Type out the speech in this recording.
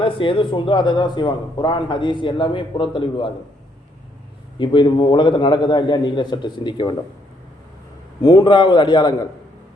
மனசு எது சொல்தோ அதை தான் செய்வாங்க. குர்ஆன் ஹதீஸ் எல்லாமே புறத்தள்ளி விடுவார்கள். இப்போ இது உலகத்தில் நடக்குதா இல்லையா நீங்களே சற்று சிந்திக்க வேண்டும். மூன்றாவது அடையாளங்கள்.